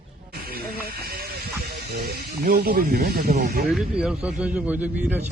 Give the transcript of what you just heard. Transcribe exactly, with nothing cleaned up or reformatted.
Ne oldu belli mi? Neden oldu? Öyle değil, yarım saat önce koydu bir ilaç.